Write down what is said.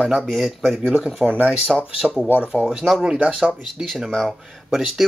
Might not be it, but if you're looking for a nice soft, supple waterfall, it's not really that soft, it's decent amount, but it's still.